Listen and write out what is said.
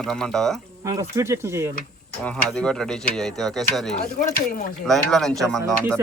రమ్మంటావా? ఇంకా స్వీట్ చట్నీ చేయాలి. ఆహా, అది కూడా రెడీ చెయ్యి అయితే ఒకేసారి. అది కూడా చేయము. లైన్లో నుంచోమందాం అందరు.